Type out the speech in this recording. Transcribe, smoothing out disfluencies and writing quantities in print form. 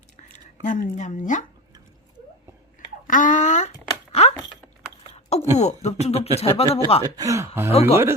냠냠냠. 아, 아. 어구, 넙죽넙죽 잘 받아보가. 아이고.